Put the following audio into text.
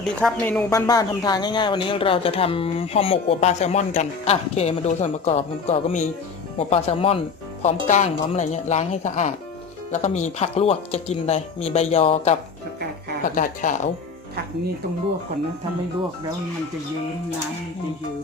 สดีครับเมนูบ้านๆทำทานง่ายๆ วันนี้เราจะทำห่อหมกหัวปลาแซลมอนกันอ่ะโอเคมาดูส่วนประกอบส่วนประกอบก็มีหัวปลาแซลมอน พร้อมก้างพร้อมอะไรเงี้ยล้างให้สะอาด แล้วก็มีผักลวกจะกินอะไรมีใบยอกับ ผักกาดขาว ผักกาดขาว ผักนี่ต้องลวกก่อนนะ ถ้าไม่ลวกแล้วมันจะเยิ้มน้ำมันจะเยิ้ม